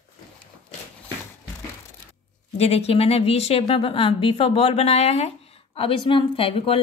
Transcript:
ये देखिए मैंने वी शेप में बीफा बॉल बनाया है। अब इसमें हम फेविकॉल।